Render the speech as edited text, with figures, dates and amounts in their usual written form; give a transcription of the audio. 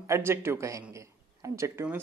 Adjective कहेंगे। Adjective means.